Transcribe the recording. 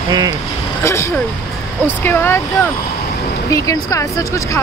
उसके बाद वीकेंड्स को एज सच कुछ।